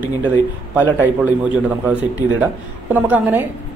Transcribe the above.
ഷൂട്ടിങ്ങിന്റെ പല ടൈപ്പുള്ള ഇമോജി ഉണ്ട്, നമുക്കത് സെറ്റ് ചെയ്തിടാം. അപ്പോൾ നമുക്കങ്ങനെ.